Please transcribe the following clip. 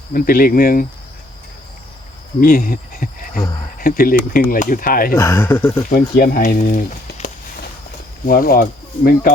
มันเป็นเลขหนึ่ง มี เป็นเลขหนึ่งแหละอยู่ท้าย เพิ่นเขียนให้นี่ งวดออก19